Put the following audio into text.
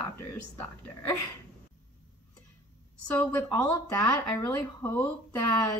Doctor's doctor. So with all of that, I really hope that